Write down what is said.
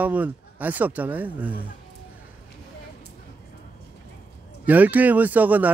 마음은 알 수 없잖아요. 예. 열길 물석은.